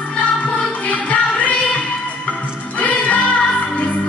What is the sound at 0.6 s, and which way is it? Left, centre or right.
Music, left.